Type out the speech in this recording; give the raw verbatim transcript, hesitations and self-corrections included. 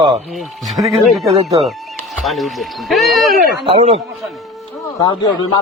যদি কিছু ঢুকে যেত। পানি উঠবে। তাও।